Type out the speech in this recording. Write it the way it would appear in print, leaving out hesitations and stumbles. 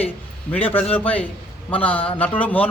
Media ప్రజలపై మన నటుడు మోహన్.